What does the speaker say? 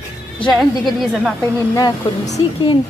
جا عندي قال لي زعما عطيني ناكل، مسكين.